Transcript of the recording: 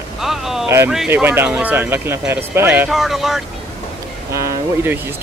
It went down on its own. Luckily enough, I had a spare. Retard alert! And what you do is you just